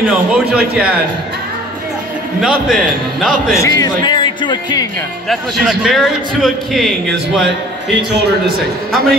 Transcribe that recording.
What would you like to add? Nothing. Nothing. She is married to a king. That's what she's married to a king is what he told her to say. How many?